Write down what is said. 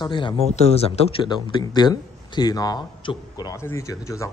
Sau đây là motor giảm tốc chuyển động tịnh tiến, thì nó trục của nó sẽ di chuyển theo chiều dọc.